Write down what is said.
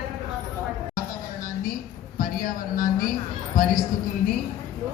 వాతావరణాన్ని, పర్యావరణాన్ని, పరిస్థితుల్ని.